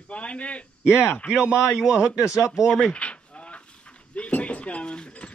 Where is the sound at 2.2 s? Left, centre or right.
Left.